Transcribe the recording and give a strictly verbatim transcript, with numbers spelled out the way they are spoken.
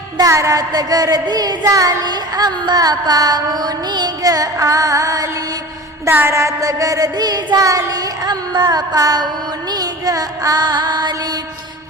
दारात गर्दी झाली, अंबा पाहुनी ग आली. दारात गर्दी झाली, अंबा पाहुनी ग आली.